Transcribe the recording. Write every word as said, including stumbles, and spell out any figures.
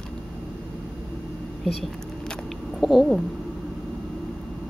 그지? 코.